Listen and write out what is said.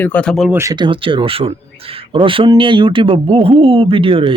কথা বলবো সেটা হচ্ছে রসুন। রসুন নিয়ে ইউটিউবে বহু ভিডিও রয়েছে।